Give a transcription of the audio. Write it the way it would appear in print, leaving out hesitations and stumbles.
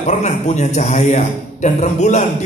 Pernah punya cahaya dan rembulan.